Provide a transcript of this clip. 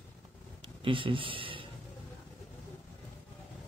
This is.